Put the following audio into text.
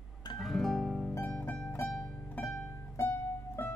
(no speech)